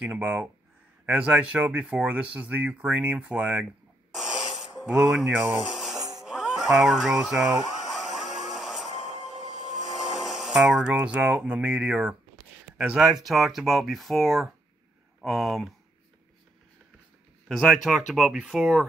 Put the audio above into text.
About. As I showed before, this is the Ukrainian flag, blue and yellow. Power goes out. Power goes out in the Meteor. As I've talked about before,